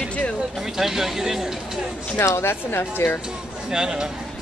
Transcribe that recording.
You too. How many times do I get in here? No, that's enough, dear. Yeah, I know.